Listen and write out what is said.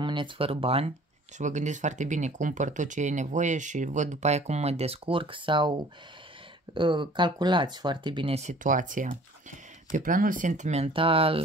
Rămâneți fără bani și vă gândiți foarte bine, cumpăr tot ce e nevoie și văd după aia cum mă descurc sau calculați foarte bine situația. Pe planul sentimental,